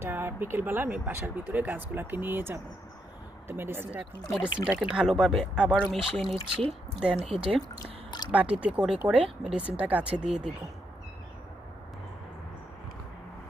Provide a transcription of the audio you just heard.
এটা বিকেলবেলা আমি বাসার ভিতরে গাছগুলোকে নিয়ে যাব। তো মেডিসিনটাকে ভালোভাবে আবারও মিশিয়ে নিচ্ছি। দেন এই যে বাটিতে করে করে মেডিসিনটা গাছে দিয়ে দিব।